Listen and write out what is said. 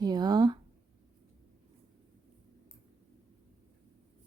Here.